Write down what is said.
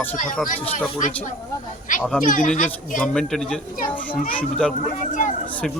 পাশে থাকার চেষ্টা করেছি। আগামী দিনে যে গভর্নমেন্টের যে সুযোগ সুবিধাগুলো সেগুলো।